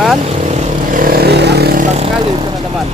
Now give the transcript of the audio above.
Jadi aku suka sekali teman-teman.